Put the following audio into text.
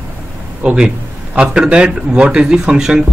Okay, after that, what is the function?